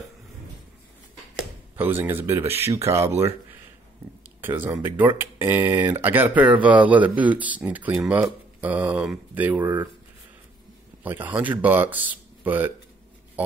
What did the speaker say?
Posing as a bit of a shoe cobbler because I'm a big dork. And I got a pair of leather boots. Need to clean them up. They were like $100, but